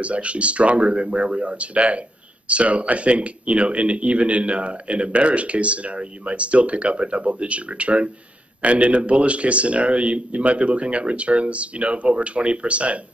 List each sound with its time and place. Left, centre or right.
0.0 s speech: right